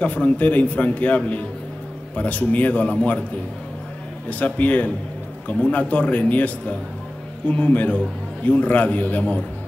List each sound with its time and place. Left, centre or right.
0.0 s a man's voice: left
4.3 s a man's voice: left